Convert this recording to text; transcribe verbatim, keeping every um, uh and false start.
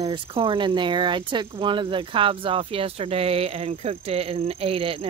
There's corn in there. I took one of the cobs off yesterday and cooked it and ate it, and